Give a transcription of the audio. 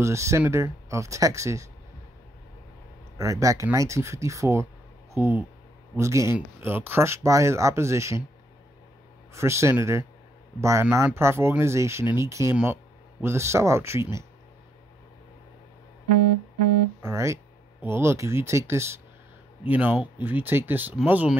Was a senator of Texas, right, back in 1954, who was getting crushed by his opposition for senator by a nonprofit organization, and he came up with a sellout treatment. All right. Well, look, if you take this, you know, if you take this muzzle